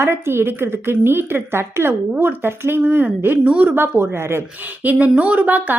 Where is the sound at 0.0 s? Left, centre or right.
Right.